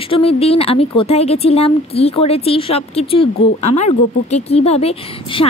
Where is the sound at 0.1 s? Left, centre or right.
Left.